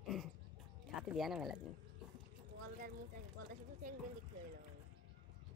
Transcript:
খাতে দিয়া না মেলা দিন। বলগার মুখ বলগা শুধু ঠেং দিন দিতে হইলো।